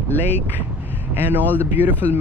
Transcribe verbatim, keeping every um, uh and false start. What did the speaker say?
Lake and all the beautiful